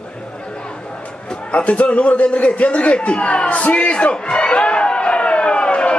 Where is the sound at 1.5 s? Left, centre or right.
Left.